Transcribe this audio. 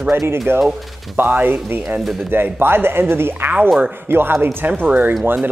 Ready to go by the end of the day. By the end of the hour, you'll have a temporary one that